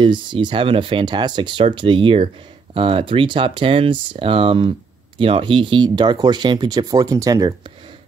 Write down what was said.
He's having a fantastic start to the year. 3 top tens. You know, he Dark Horse Championship 4 contender.